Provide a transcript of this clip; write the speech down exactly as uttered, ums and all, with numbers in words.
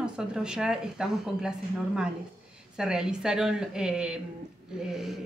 Nosotros ya estamos con clases normales. Se realizaron eh, eh,